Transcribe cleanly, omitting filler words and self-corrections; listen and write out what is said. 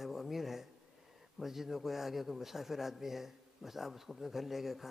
वो अमीर है। मस्जिद में कोई आगे कोई मुसाफिर आदमी है, बस आप उसको अपने घर ले गए खाना।